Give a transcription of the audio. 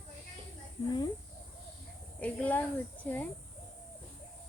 এগুলা হচ্ছে।